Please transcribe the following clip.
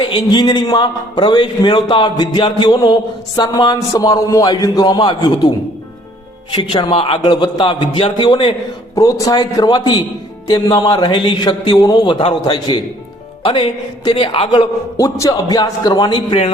એન્જિનિયરિંગમાં પ્રવેશ મેળવતા વિદ્યાર્થીઓનો સન્માન સમારોહનું આયોજન કરવામાં આવ્યું હતું. શિક્ષણમાં આગળ વધતા વિદ્યાર્થીઓને પ્રોત્સાહિત કરવાથી તેમનામાં રહેલી શક્તિઓનો વધારો થાય છે અને તેને આગળ ઉચ્ચ અભ્યાસ કરવાની પ્રેરણા.